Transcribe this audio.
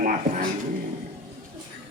Matane.